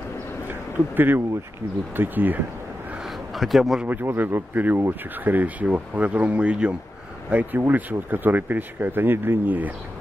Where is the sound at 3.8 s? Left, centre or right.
Right.